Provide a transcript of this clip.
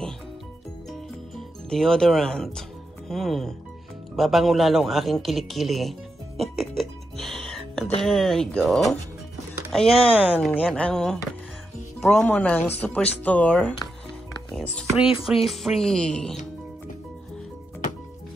Deodorant. Babango lalo ang aking kilikili. There you go. Ayan. Yan ang promo ng Superstore. It's free, free, free.